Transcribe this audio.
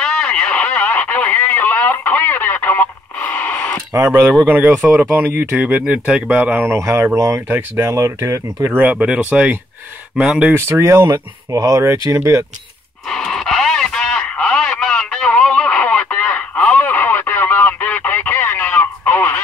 Yes, sir. I still hear you loud and clear there. Come on. All right, brother, we're going to go throw it up on the YouTube. It'd take about, I don't know, however long it takes to download it to it and put her up, but it'll say Mountain Dew's 3 Element. We'll holler at you in a bit. All right, there. All right, Mountain Dew. We'll look for it there. I'll look for it there, Mountain Dew. Take care now.